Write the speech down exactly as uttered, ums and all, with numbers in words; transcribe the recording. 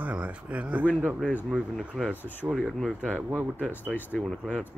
No, mate, it's weird, isn't it? The wind up there is moving the clouds, so surely it had moved out. Why would that stay still when the clouds